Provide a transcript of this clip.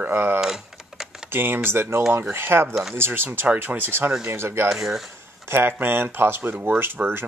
Games that no longer have them. These are some Atari 2600 games I've got here. Pac-Man, possibly the worst version.